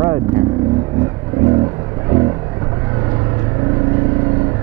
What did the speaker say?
Riding here.